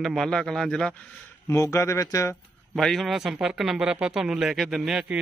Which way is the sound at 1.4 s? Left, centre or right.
Left.